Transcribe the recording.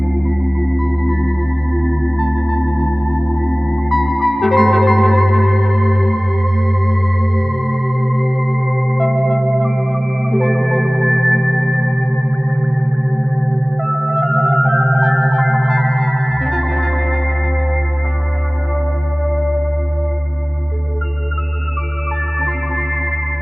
(no speech)